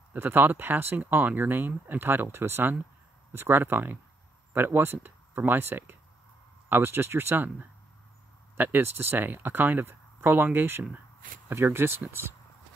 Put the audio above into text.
That the thought of passing on your name and title to a son was gratifying, but it wasn't for my sake. I was just your son. That is to say, a kind of prolongation of your existence.